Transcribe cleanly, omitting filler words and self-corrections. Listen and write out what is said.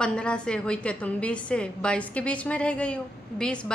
15 से हुई के तुम 20 से 22 के बीच में रह गई हो। 20।